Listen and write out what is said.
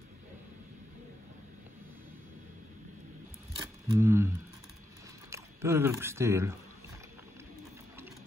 Burger pişti.